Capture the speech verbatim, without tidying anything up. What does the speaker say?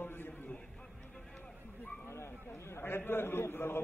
Deuxième tour. Arrête-toi, Claude.